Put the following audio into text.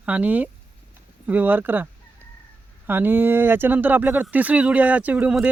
आणि व्यवहार करा. आणि याच्यानंतर आपल्याकडे तिसरी जोडी आहे आजच्या व्हिडिओमध्ये.